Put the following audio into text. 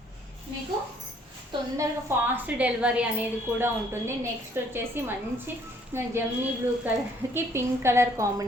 మీకు తొందరగా fast delivery అనేది కూడా ఉంటుంది. నెక్స్ట్ వచ్చేసి మంచి జెమినీ బ్లూ కలర్కి pink colour combination.